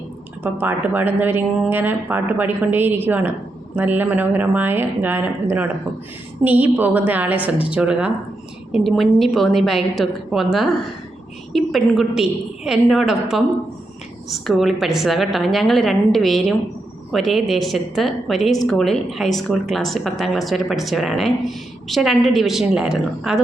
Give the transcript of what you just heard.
അപ്പോൾ പാട്ട് പാടുന്നവരിങ്ങനെ പാട്ട് പാടിക്കൊണ്ടേയിരിക്കുവാണ്. നല്ല മനോഹരമായ ഗാനം ഇതിനോടൊപ്പം. ഇനി ഈ പോകുന്ന ആളെ ശ്രദ്ധിച്ചോളുക. എന്റെ മുന്നിൽ പോകുന്ന ഈ ബാഗ് തൂക്കി പോകുന്ന ഈ പെൺകുട്ടി എന്നോടൊപ്പം സ്കൂളിൽ പഠിച്ചതാണ് കേട്ടോ. ഞങ്ങൾ രണ്ടുപേരും ഒരേ ദേശത്ത് ഒരേ സ്കൂളിൽ high school class 10-ാം class വരെ പഠിച്ചവരാണേ. പക്ഷേ രണ്ട് ഡിവിഷനിലായിരുന്നു. അത്.